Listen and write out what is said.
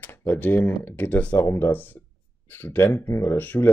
Bei dem geht es darum, dass Studenten oder Schüler